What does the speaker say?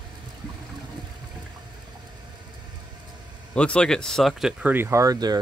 Looks like it sucked it pretty hard there.